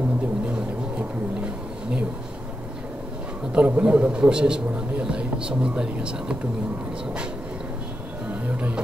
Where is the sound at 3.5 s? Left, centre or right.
Centre.